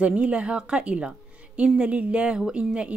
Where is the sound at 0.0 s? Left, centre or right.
Right.